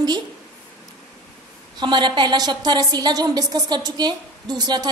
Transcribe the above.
हमारा पहला शब्द था रसीला जो हम डिस्कस कर चुके हैं, दूसरा था।